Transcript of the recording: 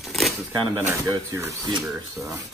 This has kind of been our go-to receiver, so.